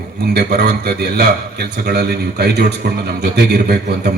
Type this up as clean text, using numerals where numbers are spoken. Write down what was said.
ಮುಂದೆ ಬರುವಂಥದ್ದು ಎಲ್ಲ ಕೆಲಸಗಳಲ್ಲಿ ನೀವು ಕೈ ಜೋಡಿಸ್ಕೊಂಡು ನಮ್ಮ ಜೊತೆಗಿರಬೇಕು ಅಂತ.